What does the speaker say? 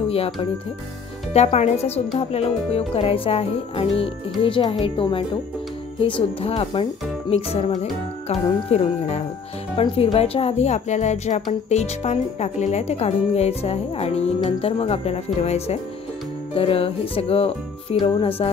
घेऊया आपण इथे. त्या पाण्याचा सुद्धा आपल्याला उपयोग करायचा आहे. आणि हे जे आहे टोमॅटो, हे सुद्धा आपण मिक्सरमध्ये काढून फिरवून घेणार आहोत. पण फिरवायच्या आधी आपल्याला जे आपण तेजपान टाकलेलं आहे ते काढून घ्यायचं आहे आणि नंतर मग आपल्याला फिरवायचं आहे. तर हे सगळं फिरवून असा.